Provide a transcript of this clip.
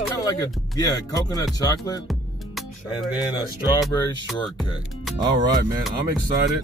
Kind of like a, yeah, coconut chocolate. And then a strawberry shortcake. All right, man, I'm excited.